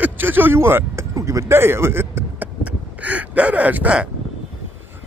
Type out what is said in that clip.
Just all you want. I don't give a damn. That ass fat.